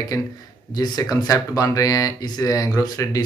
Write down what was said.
लेकिन जिससे कंसेप्ट बन रहे हैं इस ग्रुप स्टडी।